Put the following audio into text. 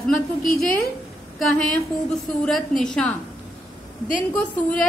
अज़मत को कीजिए, कहें खूबसूरत निशान। दिन को सूरज।